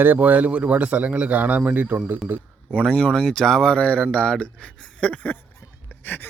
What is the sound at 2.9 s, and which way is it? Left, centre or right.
Speech, centre.